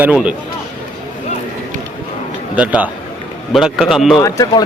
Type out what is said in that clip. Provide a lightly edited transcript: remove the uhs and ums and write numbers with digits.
ഉണ്ട്. ഇതട്ടാ ഇവിടൊക്കെ കന്ന്.